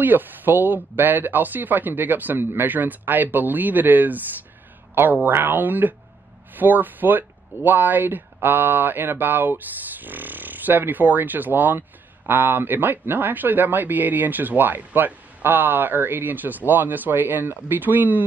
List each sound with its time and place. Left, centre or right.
0.0 s speech: right